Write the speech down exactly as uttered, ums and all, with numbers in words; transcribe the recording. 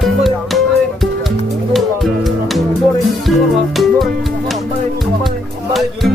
അമ്പത്, അമ്പത്, മുന്നൂറ് രൂപ, മുന്നൂറ്, മുന്നൂറ് രൂപ, മുന്നൂറ്, അമ്പത്, അമ്പത്, അമ്പത്.